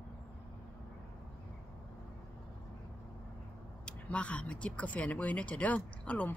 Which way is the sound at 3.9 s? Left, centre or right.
Centre.